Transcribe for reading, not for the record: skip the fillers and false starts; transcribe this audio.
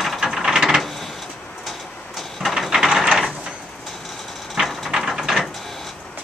(no speech)